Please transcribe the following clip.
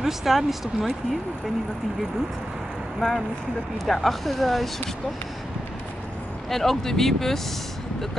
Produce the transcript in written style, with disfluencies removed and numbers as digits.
Bus staan, die stopt nooit hier. Ik weet niet wat hij hier doet. Maar misschien dat hij daarachter is verstopt. En ook de Wiebus.